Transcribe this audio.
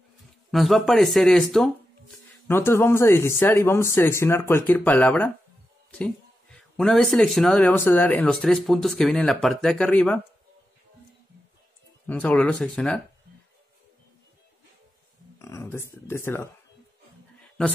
Nos va a aparecer esto. Nosotros vamos a deslizar y vamos a seleccionar cualquier palabra, ¿sí? Una vez seleccionado le vamos a dar en los tres puntos que vienen en la parte de acá arriba. Vamos a volverlo a seleccionar. De este lado. Nos